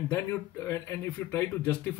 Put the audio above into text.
And if you try to justify